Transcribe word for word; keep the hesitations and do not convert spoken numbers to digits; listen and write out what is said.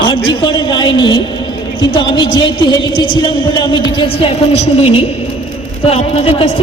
আরজি করের রায় নিয়ে, কিন্তু আমি যেহেতু হেলিতে ছিলাম বলে আমি ডিটেলসটা এখনো শুনিনি, তো আপনাদের কাছ থেকে।